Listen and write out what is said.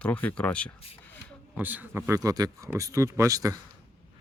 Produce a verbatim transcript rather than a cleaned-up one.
Трохи краще. Ось, наприклад, як ось тут, бачите,